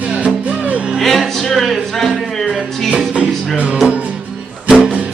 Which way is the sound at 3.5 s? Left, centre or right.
Right.